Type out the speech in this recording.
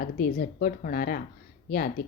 अगदी झटपट होणारा या.